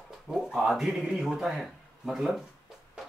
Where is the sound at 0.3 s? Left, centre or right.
Centre.